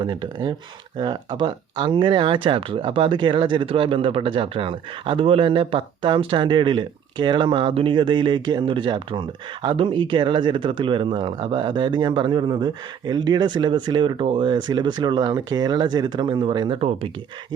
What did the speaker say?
പറഞ്ഞിട്ട്. അപ്പോൾ അങ്ങനെ ആ ചാപ്റ്റർ, അപ്പോൾ അത് കേരള ചരിത്രവുമായി ബന്ധപ്പെട്ട ചാപ്റ്ററാണ്. അതുപോലെ തന്നെ 10ാം സ്റ്റാൻഡേർഡിൽ കേരളം ആധുനികതയിലേക്ക് എന്നൊരു ചാപ്റ്ററുണ്ട്. അതും ഈ കേരള ചരിത്രത്തിൽ വരുന്നതാണ്. അപ്പോൾ അതായത് ഞാൻ പറഞ്ഞു വരുന്നത് LDയുടെ സിലബസിലെ ഒരു സിലബസിലുള്ളതാണ് കേരള ചരിത്രം എന്ന് പറയുന്ന ടോപ്പിക്ക്.